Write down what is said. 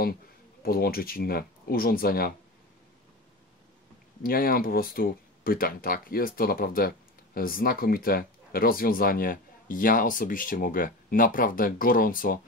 Podłączyć inne urządzenia. Ja nie mam po prostu pytań, tak? Jest to naprawdę znakomite rozwiązanie. Ja osobiście mogę naprawdę gorąco